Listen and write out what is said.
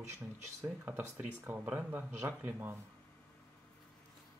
Наручные часы от австрийского бренда Jacques Lehmann.